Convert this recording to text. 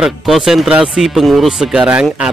Konsentrasi pengurus sekarang.